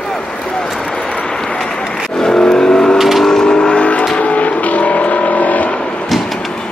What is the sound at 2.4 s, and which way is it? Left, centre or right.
Vehicle, left.